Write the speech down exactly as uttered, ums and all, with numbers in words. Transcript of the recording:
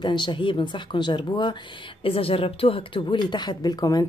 شهية، بنصحكم جربوها. إذا جربتوها اكتبوا لي تحت بال comment.